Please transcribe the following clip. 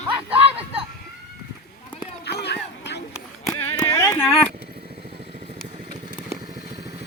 না।